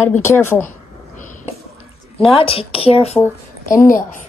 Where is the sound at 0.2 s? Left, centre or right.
Centre.